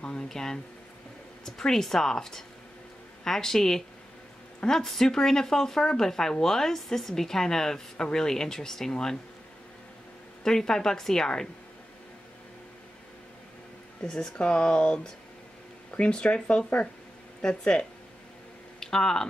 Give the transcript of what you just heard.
Again. It's pretty soft. I'm not super into faux fur, but if I was, this would be kind of a really interesting one. 35 bucks a yard. This is called Cream Stripe Faux Fur. That's it.